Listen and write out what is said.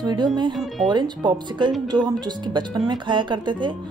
video में हम orange popsicle जो हम चुस्की बचपन में खाया करते थे